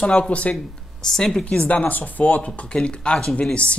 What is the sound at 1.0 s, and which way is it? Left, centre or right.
Speech, centre.